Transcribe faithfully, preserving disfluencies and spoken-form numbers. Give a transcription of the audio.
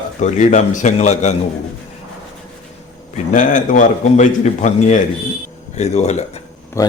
തൊലിയുടെ അംശങ്ങളൊക്കെ അങ്ങ് പോകും. പിന്നെ ഇത് വറുക്കുമ്പോൾ ഇച്ചിരി ഭംഗിയായിരിക്കും ഇതുപോലെ. അപ്പം.